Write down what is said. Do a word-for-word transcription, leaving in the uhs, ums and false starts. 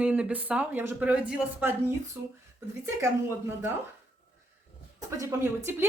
Небеса. Я вже переоділа спадницю. Подивіться, яка модна, да? Господи помилуй, теплее.